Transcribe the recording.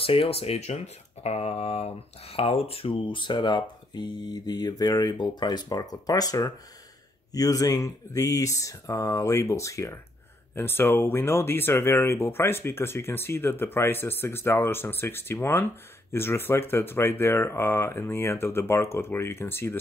Sales agent how to set up the variable price barcode parser using these labels here. And so we know these are variable price because you can see that the price is $6.61 is reflected right there in the end of the barcode where you can see the